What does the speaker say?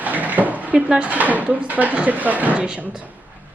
15 funtów z 22,50.